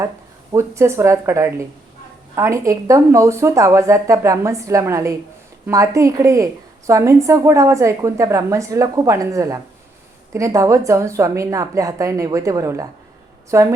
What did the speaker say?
उच्च स्वरात कडाडले आणि एकदम मौसूद आवाजात त्या ब्राह्मण स्त्रीला म्हणाले, "माते, इकडे ये." स्वामींचा गोड आवाज ऐकून त्या ब्राह्मण स्त्रीला खूप आनंद झाला. तिने धावत जाऊन स्वामींना आपल्या हाताने नैवेद्य भरवला. स्वामी.